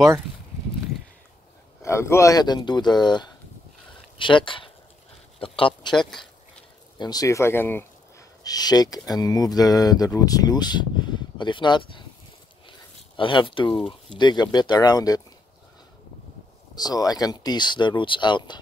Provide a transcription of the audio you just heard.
I'll go ahead and do the check, the cup check, and see if I can shake and move the roots loose. But if not, I'll have to dig a bit around it so I can tease the roots out.